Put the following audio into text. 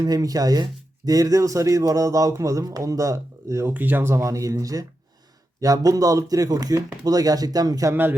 Hem hikaye. Daredevil Sarı'yı bu arada daha okumadım. Onu da okuyacağım zamanı gelince. Ya bunu da alıp direkt okuyun. Bu da gerçekten mükemmel bir